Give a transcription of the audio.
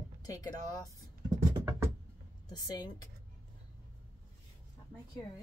Take it off the sink. Got my Keurig.